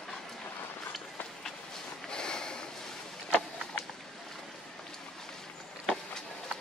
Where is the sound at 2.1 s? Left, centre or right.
Centre.